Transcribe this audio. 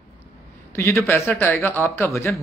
तो ये जो पैसा आएगा आपका वजन।